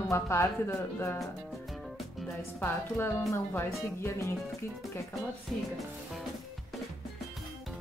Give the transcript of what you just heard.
Uma parte da espátula, ela não vai seguir a linha que tu quer que ela siga.